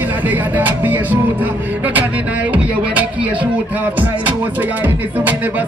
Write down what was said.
They are that be a shooter. Not an in I way when the key shoot off. Try no say I anything we never.